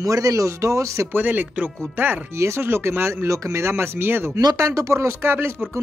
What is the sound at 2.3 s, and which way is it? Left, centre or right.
Speech, right.